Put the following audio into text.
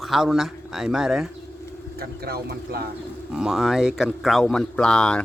ขาวนู่นนะไอ้ไม้อะไรนะ กันเกรามันปลา ไม้กันเกลามันปลา